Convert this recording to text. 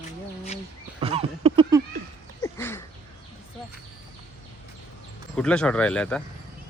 कुठला शॉट राहिला आता?